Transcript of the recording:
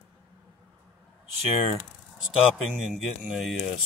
Share stopping and getting a